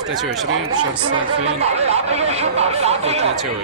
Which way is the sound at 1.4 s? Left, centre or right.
Centre.